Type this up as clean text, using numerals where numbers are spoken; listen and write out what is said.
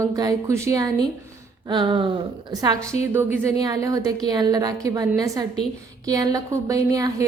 मग काय, खुशी आणि साक्षी दोघीजणी आल्या होत्या कियानला राखी बांधण्यासाठी. कियानला खूप बहिणी आहेत.